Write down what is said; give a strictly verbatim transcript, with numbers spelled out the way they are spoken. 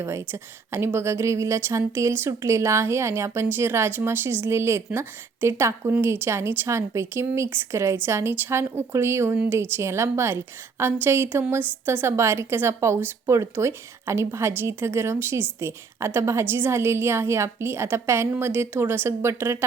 ठेवायचं. आणि बघा, ग्रेव्हीला छान तेल सुटलेलं आहे आणि आपण जे राजमा शिजलेले आहेत ना ते टाकून घ्यायचे आणि छानपैकी मिक्स करायचं आणि छान उकळी येऊन द्यायची याला बारीक. आमच्या इथं मस्त असा बारीक असा पाऊस पडतोय आणि भाजी इथं गरम शिजते. आता भाजी झालेली आहे आपली. आता पॅनमध्ये थोडंसं बटर.